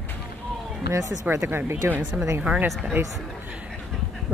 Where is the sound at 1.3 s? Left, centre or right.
Right.